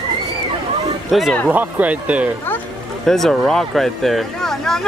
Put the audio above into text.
There's a rock right there. Huh? There's a rock right there. No, no, I'm